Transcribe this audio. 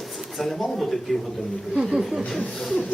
Це не мало бути півгодини брифінгу?